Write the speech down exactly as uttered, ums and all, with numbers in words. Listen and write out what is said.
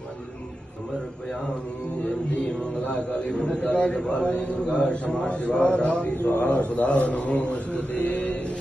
समर्पयामि। जयंती मंगला काली भद्रकाली कपालिनी दुर्गा क्षमा शिवा धात्री स्वाहा सुधा नमोस्तुते।